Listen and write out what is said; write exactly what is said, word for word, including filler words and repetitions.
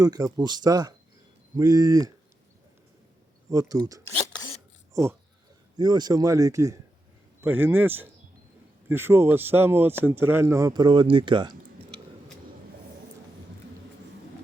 Гілка пуста, ми її отут. О, і ось о маленький пагінець пішов від самого центрального проводника.